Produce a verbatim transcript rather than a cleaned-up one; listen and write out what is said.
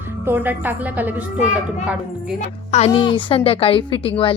तोंडात टाकल्या का लगेच तोंडातून काढून घेते. आणि संध्याकाळी फिटिंगवाले.